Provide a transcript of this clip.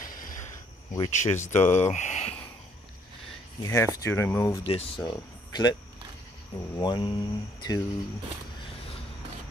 Which is the, you have to remove this clip. 1, 2.